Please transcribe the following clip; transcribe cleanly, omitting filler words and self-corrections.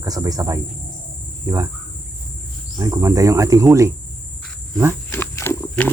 Kasabay-sabay. Di ba? Ay, gumanda yung ating huli. Di ba?